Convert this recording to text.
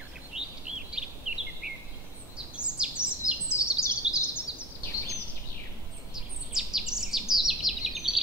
(no speech)